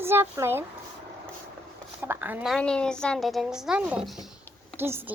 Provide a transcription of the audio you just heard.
Yapmayın. Tabi anneannenizden, dedenizden de gizli.